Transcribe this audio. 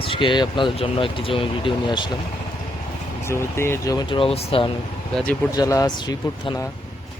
আজকে আপনাদের জন্য একটি জমি ভিডিও নিয়ে আসলাম। জমিটির অবস্থান গাজীপুর জেলা, শ্রীপুর থানা,